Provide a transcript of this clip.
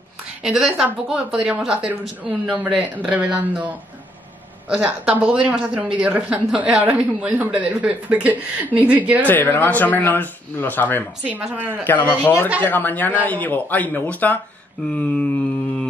Entonces tampoco podríamos hacer un nombre revelando. O sea, tampoco podríamos hacer un vídeo revelando ahora mismo el nombre del bebé, porque ni siquiera lo Sí, pero más o menos lo sabemos. Sí, más o menos. Que a lo mejor llega mañana y digo, ay, me gusta.